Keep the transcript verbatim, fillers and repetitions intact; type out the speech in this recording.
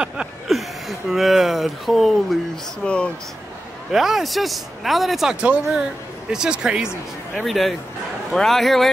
Man, holy smokes. Yeah, it's just, now that it's October, it's just crazy every day. We're out here waiting.